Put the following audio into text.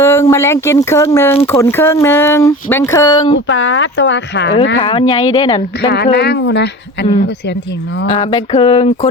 งแมลงกินเครื่องหนึ่งขนเครื่องหนึ่งแบ่งเครื่อง อุปาตวาขา เออขามันใหญ่เด้นั่นแบ่ง ขา เครื่อง นางพูนะอันนี้เขาก็เสียนทิ้งเนาะ แบ่งเครื่องคน